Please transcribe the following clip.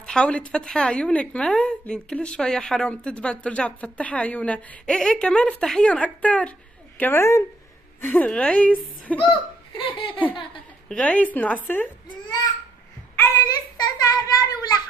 تحاولي تفتحي عيونك، ما لين كل شوية حرام تدبل ترجع تفتحي عيونها. إيه إيه كمان افتحيهم أكتر كمان. غيث غيث نعست؟ لا أنا لسه سهران.